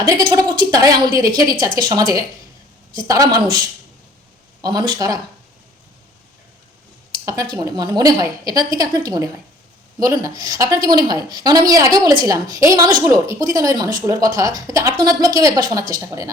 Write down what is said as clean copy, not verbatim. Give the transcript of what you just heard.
যাদেরকে ছোট করছি তারাই আঙুল দিয়ে দেখিয়ে দিচ্ছে আজকে সমাজে যে তারা মানুষ, অমানুষ কারা। আপনার কি মনে মনে হয়? এটার থেকে আপনার কি মনে হয় বলুন না, আপনার কি মনে হয়? কারণ আমি এর আগেও বলেছিলাম, এই মানুষগুলোর, এই পতিতালয়ের মানুষগুলোর কথা আর্তনাদগুলো কেউ একবার শোনার চেষ্টা করে না।